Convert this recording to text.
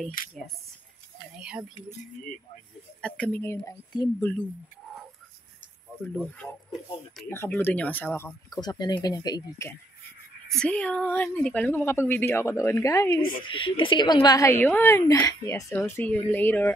Yes. And I have here. At kami ngayon ay Team Blue. Blue. Naka-blue din yung asawa ko. Kausap niya na yung kanyang kaibigan. So yun. Hindi ko alam kung makapag-video ako doon, guys. Kasi ibang bahay yun. Yes, we'll see you later.